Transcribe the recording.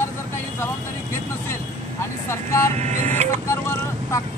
जर काही जबाबदारी घेत नसेल आणि सरकार केंद्र सरकारवर.